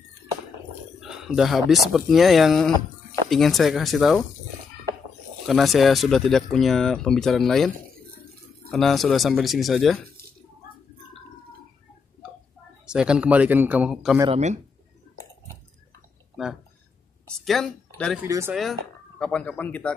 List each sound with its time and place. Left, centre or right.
1.0 s speech: centre
5.5 s speech: centre
12.8 s speech: centre
14.2 s speech: right
16.4 s speech: centre
18.2 s speech: centre
18.6 s speech: centre